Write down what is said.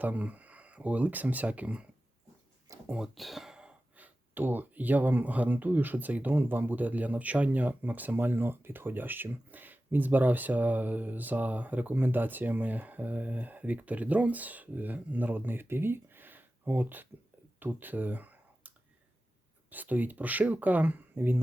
Там OLX всяким. От, то я вам гарантую, що цей дрон вам буде для навчання максимально підходящим. Він збирався за рекомендаціями Victory Drones, народний FPV. От, тут стоїть прошивка, він.